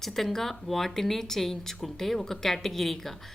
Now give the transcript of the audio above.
ఖచ్చితంగా వాటినే చేయించుకుంటే ఒక కేటగిరీగా.